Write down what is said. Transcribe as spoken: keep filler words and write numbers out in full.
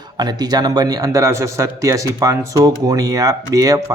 અને ત્રીજા નંબરની અંદર આવશે સત્યાસી પાંચસો ગુણ્યા બે.